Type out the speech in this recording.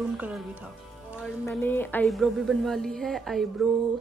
Colour भी था। और मैंने आईब्रो भी बनवा ली है। आईब्रो।